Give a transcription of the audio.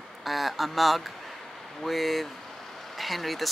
A mug with Henry VI.